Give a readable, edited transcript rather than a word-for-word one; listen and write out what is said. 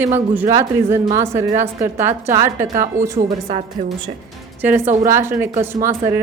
તેમાં ગુજરાત રિજનમાં સરેરાશ કરતાં 4% ઓછો વરસાદ થયો છે, જ્યારે સૌરાષ્ટ્ર અને કચ્છમાં સરેરાશ.